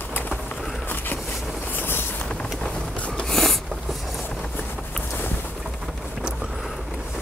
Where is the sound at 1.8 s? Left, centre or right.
Left.